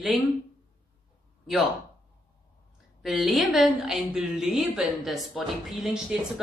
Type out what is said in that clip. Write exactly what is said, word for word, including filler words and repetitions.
Ja. Beleben, ein belebendes Body Peeling steht sogar.